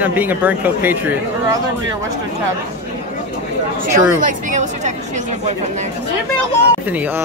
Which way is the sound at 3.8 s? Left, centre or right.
Right.